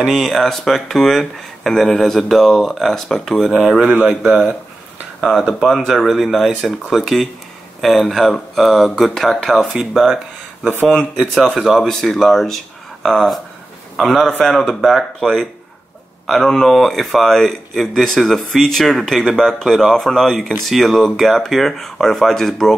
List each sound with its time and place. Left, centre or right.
0.0 s speech: centre
3.8 s speech: centre
5.7 s speech: centre
11.5 s speech: centre
11.8 s speech: centre